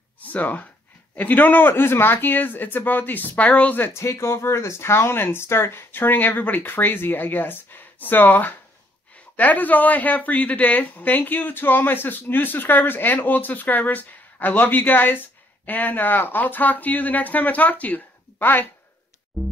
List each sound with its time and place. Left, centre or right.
0.2 s a woman's voice: left
3.9 s a woman's voice: left
19.4 s music: centre